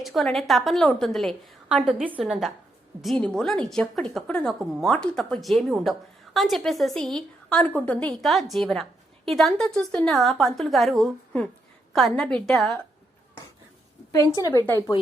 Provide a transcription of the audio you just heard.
నేర్చుకోవాలనే తపనలో ఉంటుందిలే అంటుంది సునంద. దీని మూలన ఎక్కడికక్కడ నాకు మాటలు తప్ప ఏమీ ఉండవు అని చెప్పేసేసి అనుకుంటుంది ఇక జీవన. ఇదంతా చూస్తున్న పంతులు గారు, కన్న బిడ్డ పెంచిన బిడ్డ అయిపోయింది.